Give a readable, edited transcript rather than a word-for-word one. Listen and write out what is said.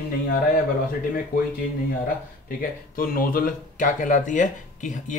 नहीं आ रहा या वेलोसिटी में कोई चेंज नहीं आ रहा, ठीक है। तो नोजल क्या कहलाती है कि ये।